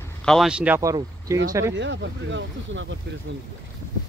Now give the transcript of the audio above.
Қаланың ішінде апару тегін шығар, иә? Иә, апарып береміз. Соны апарып бере саламыз.